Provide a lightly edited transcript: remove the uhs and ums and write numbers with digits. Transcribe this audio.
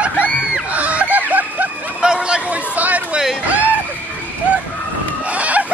Oh, we're like going sideways.